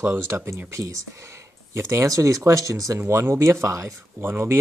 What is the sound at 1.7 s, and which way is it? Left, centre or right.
Speech, right.